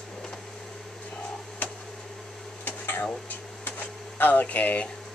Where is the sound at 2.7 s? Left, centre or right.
Left.